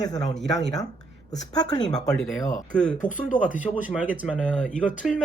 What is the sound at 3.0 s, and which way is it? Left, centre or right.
Speech, left.